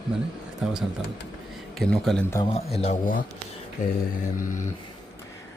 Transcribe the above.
¿Vale? Estaba saltando, que no calentaba el agua.